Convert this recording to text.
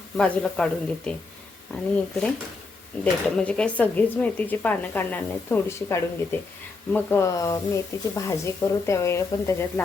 बाजूला काढून घेते. आणि इकडे देठ म्हणजे काही सगळीच मेथीची पानं काढणार नाही, थोडीशी काढून घेते. मग मेथीची भाजी करू त्यावेळेला पण त्याच्यात.